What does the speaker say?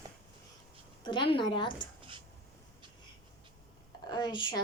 Беремо наряд. Щас.